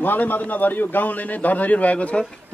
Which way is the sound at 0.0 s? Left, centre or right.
Left.